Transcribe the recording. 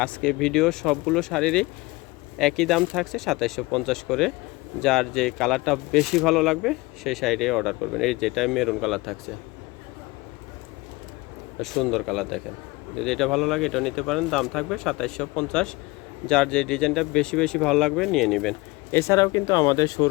আজকে ভিডিও সবগুলো শাড়িরই একই দাম থাকছে 2750 করে। যার যে কালারটা বেশি ভালো লাগবে সেই শাড়িটাই অর্ডার করবেন। এই যেটা মেরুন কালার থাকছে, সুন্দর কালার দেখেন। যদি এটা ভালো লাগে এটা নিতে পারেন, দাম থাকবে 2750। যার যে ডিজাইনটা বেশি বেশি ভালো লাগবে নিয়ে নেবেন। এছাড়াও কিন্তু আমাদের।